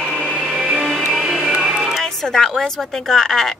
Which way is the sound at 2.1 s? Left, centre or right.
Centre.